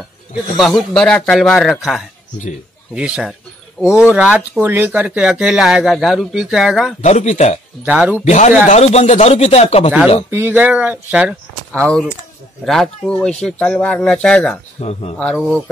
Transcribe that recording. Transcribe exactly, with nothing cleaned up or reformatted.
एक बहुत बड़ा तलवार रखा है। जी जी सर, वो रात को लेकर के अकेला आएगा, दारू पी के आएगा। दारू पीता है? दारू बिहार में दारू बंद है, दारू पीता है आपका भतीजा? दारू पी गएगा सर, और रात को वैसे तलवार नचाएगा। हाँ, हाँ। और वो।